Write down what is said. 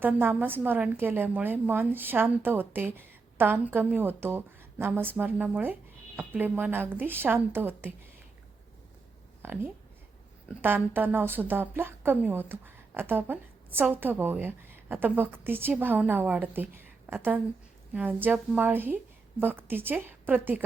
तर नामस्मरण केल्यामुळे मन शांत होते, ताण कमी होतो. नामस्मरणामुळे आपले मन अगदी शांत होते आणि ताणतणावसुद्धा आपला कमी होतो. आता आपण चौथं पाहूया. आता भक्तीची भावना वाढते. आता जपमाळ ही भक्तीचे प्रतीक.